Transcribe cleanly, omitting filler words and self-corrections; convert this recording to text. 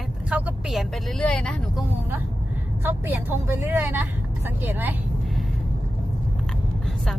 เขาก็เปลี่ยนไปเรื่อยๆนะ หนูก็งงเนาะ เขาเปลี่ยนธงไปเรื่อยนะ สังเกตไหม สา